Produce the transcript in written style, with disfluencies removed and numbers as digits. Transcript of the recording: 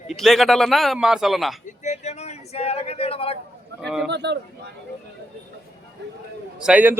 ఇట్లే కట్టాలన్నా మార్చాలన్నా? సైజ్ ఎంత?